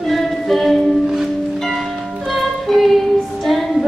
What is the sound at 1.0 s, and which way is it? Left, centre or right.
Music, centre.